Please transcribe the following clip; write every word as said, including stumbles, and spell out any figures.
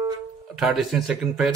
Third string second fret.